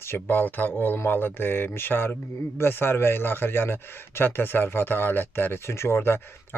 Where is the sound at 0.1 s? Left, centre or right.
Left.